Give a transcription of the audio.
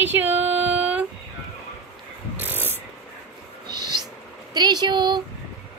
Trishu, Trishu.